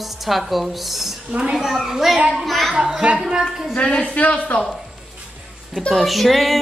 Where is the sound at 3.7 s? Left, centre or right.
Left.